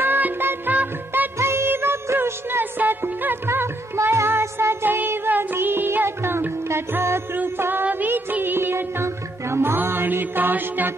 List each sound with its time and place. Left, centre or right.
0.0 s music: right
1.4 s music: right